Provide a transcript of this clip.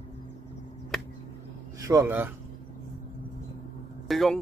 Suaj lawm. Zoo.